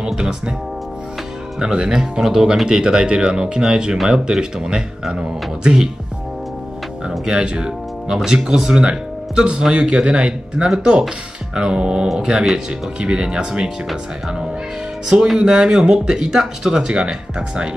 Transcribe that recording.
思ってますね。なのでね、この動画見ていただいている沖縄移住迷ってる人もね、ぜひ、沖縄移住、まあ、もう実行するなり、ちょっとその勇気が出ないってなると、沖縄ビレッジ、沖ビレに遊びに来てください。そういう悩みを持っていた人たちがね、たくさんいる。